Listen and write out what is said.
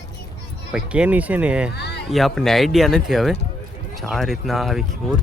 ભાઈ કેની છે ને એ આપણને આઈડિયા નથી હવે. આ રીતના આવી મૂર્તિ.